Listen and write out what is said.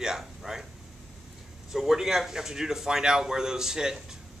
Yeah, right? So what do you have to do to find out where those hit?